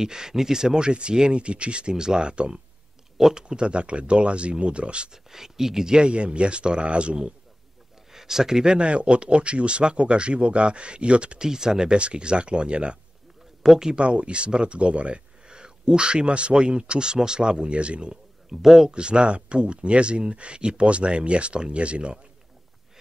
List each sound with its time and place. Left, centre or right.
0.0 s speech: centre
5.1 s speech: centre; by 7.2 s right
8.1 s speech: centre
8.7 s speech: right
11.4 s speech: centre
13.6 s speech: centre
13.9 s speech: right
18.5 s speech: centre
18.9 s speech: right